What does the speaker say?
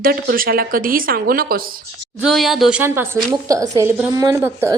उद्धट पुरुषाला कधीही सांगू नकोस. जो या दोषांपासून मुक्त असेल, ब्राह्मण भक्त.